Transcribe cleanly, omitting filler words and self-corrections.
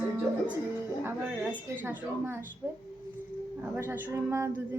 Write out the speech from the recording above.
হচ্ছে আবার আজকে শাশুড়ি মা আসবে, আবার শাশুড়ি মা দুদিন।